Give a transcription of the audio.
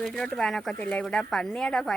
വീട്ടിലോട്ട് പോകാനൊക്കത്തില്ല. ഇവിടെ പന്നിയുടെ.